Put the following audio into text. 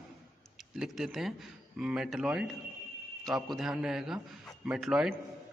लिख देते हैं मेटलॉइड, तो आपको ध्यान रहेगा मेटलॉइड।